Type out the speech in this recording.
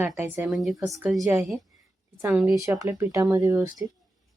लाटायचं आहे, म्हणजे खसखस जी आहे ती चांगली अशी आपल्या पिठामध्ये व्यवस्थित.